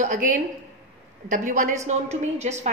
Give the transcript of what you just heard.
So again, W1 is known to me, just find.